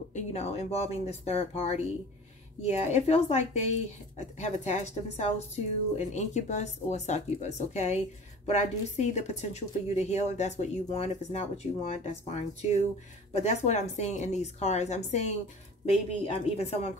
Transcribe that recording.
You know, involving this third party. Yeah, it feels like they have attached themselves to an incubus or a succubus, okay? But I do see the potential for you to heal if that's what you want. If it's not what you want, that's fine too. But that's what I'm seeing in these cards. I'm seeing maybe even someone